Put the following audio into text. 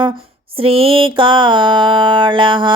Srikalahasti.